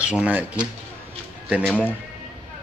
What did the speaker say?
Zona de aquí tenemos.